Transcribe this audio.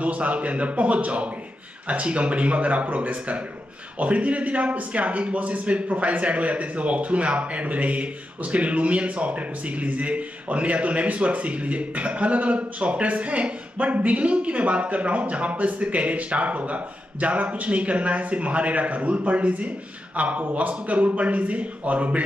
2 साल के अंदर पहुंच जाओगे अच्छी कंपनी में अगर आप प्रोग्रेस कर रहे हो। और फिर धीरे धीरे आप इसके आगे बहुत से इसमें प्रोफाइल्स ऐड हो जाते हैं, जैसे वॉक थ्रू में आप ऐड हो जाइए, उसके लिए लूमियन सॉफ्टवेयर को सीख लीजिए और या तो नेविस वर्क सीख लीजिए। अलग अलग सॉफ्टवेयर हैं, बट बिगिनिंग की मैं बात कर रहा हूँ जहां पर इससे कैरियर स्टार्ट होगा। ज्यादा कुछ नहीं करना है, सिर्फ महारेरा का रूल पढ़ लीजिए, आपको वास्तु का रूल पढ़ लीजिए और।